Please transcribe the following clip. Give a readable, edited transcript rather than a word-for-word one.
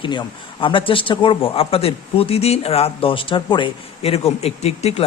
নিয়ম। আমরা চেষ্টা করব আপনাদের প্রতিদিন রাত 10টার পরে এরকম একটি একটি ক্লাস।